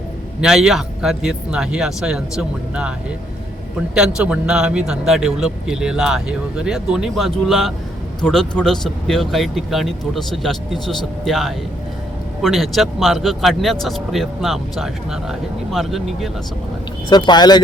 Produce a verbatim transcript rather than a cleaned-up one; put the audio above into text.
न्याय्य हक्का देत नाही असं यांचं म्हणणं आहे. पण त्यांचं म्हणणं आम्ही धंदा डेव्हलप केलेला आहे वगैरे. या दोन्ही बाजूला थोडं थोडं सत्य, काही ठिकाणी थोडंसं जास्तीचं सत्य आहे. पण ह्याच्यात मार्ग काढण्याचाच प्रयत्न आमचा असणार आहे आणि मार्ग निघेल असं मला वाटतं. सर, पाहायला.